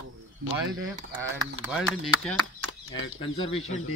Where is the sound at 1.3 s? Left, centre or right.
Centre.